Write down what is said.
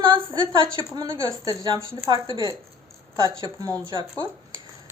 Size taç yapımını göstereceğim. Şimdi farklı bir taç yapımı olacak bu.